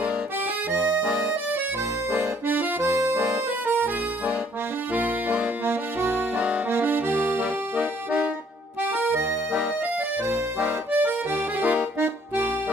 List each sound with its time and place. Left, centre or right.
2.1 s accordion: right
2.8 s music: right
3.6 s music: right
4.9 s accordion: right
5.7 s music: right
6.7 s accordion: right
8.9 s music: right
10.6 s accordion: right